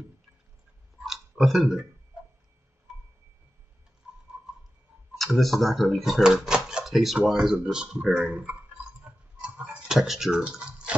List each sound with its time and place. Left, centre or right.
0.9 s clicking: centre
1.3 s speech: centre
5.1 s speech: centre
9.0 s a sound: centre
9.8 s speech: centre
10.4 s a sound: centre